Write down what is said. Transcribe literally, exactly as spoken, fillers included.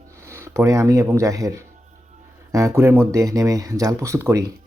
পরে আমি এবং জাহের কুড়ের মধ্যে নেমে জাল প্রস্তুত করি।